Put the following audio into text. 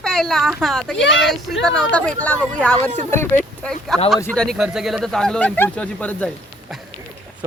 प्यायला. आता गेल्या वेळेशी तर नव्हता भेटला, बघू ह्या वर्षी तरी भेटतोय का. या वर्षी त्यांनी खर्च केला तर चांगलं होईल, पुढच्या वर्षी परत जाईल.